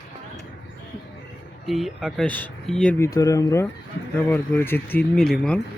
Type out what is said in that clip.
এই আকাশ ইয়ের ভিতরে আমরা ব্যবহার করেছি 3 মিলি মাল।